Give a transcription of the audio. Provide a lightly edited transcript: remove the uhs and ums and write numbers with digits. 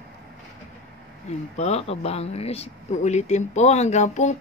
Ayan po, kabangers. Uulitin po hanggang pong